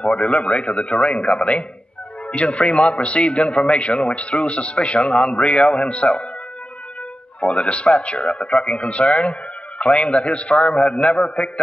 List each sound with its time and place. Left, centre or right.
0.0 s a man's voice: left
7.3 s a man's voice: left